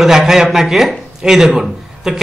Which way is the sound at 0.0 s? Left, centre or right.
Centre.